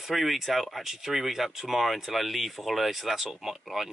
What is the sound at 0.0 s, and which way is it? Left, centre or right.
Speech, centre.